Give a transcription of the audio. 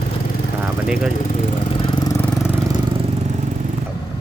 วันนี้ก็อยู่ที่วัด